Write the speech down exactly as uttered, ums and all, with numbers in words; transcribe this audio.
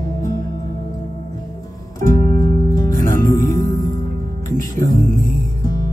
And I know you can show me.